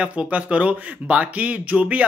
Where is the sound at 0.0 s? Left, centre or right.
Right.